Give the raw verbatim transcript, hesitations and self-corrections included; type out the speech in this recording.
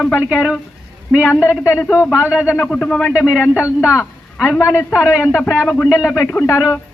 పలికారు. మీ అందరికీ తెలుసు, బాలరాజన్న కుటుంబం అంటే మీరు ఎంత అభిమానిస్తారో, ఎంత ప్రేమ గుండెల్లో పెట్టుకుంటారో.